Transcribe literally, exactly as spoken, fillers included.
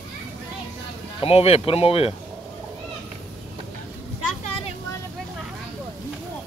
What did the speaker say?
Come over here. Put them over here. That's why I didn't want to bring my hoverboard.